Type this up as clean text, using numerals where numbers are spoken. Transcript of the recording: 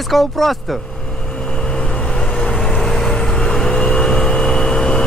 Ca o proastă.